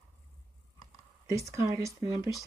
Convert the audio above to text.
This card is the number